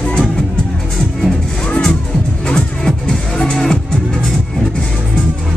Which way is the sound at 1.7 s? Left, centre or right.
Centre.